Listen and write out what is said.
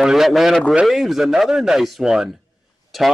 The Atlanta Braves, another nice one.